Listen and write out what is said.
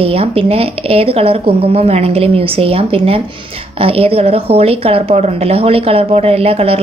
ചെയ്യാം. പിന്നെ ഏത് കളർ കുങ്കുമം വേണമെങ്കിലും യൂസ് ചെയ്യാം. പിന്നെ ഏത് colour holy colour powder ഉണ്ടല്ലോ, holy colour powder എല്ലാ കളറിലും.